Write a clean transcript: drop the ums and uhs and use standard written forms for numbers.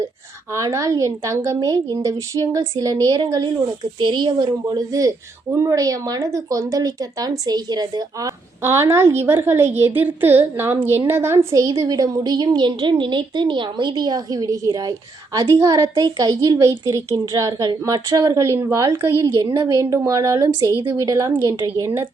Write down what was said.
ஆனால் என் தங்கமே, இந்த விஷயங்கள் சில நேரங்களில் உனக்கு தெரிய வரும் பொழுது உன்னுடைய மனது கொந்தளிக்கத்தான் செய்கிறது. ஆனால் இவர்களை எதிர்த்து நாம் என்னதான் செய்துவிட முடியும் என்று நினைத்து நீ அமைதியாகி விடுகிறாய். அதிகாரத்தை கையில் வைத்திருக்கின்றார்கள். மற்றவர்களின் வாழ்க்கையில் என்ன வேண்டுமானாலும் செய்துவிடலாம் என்ற எண்ணத்தில்.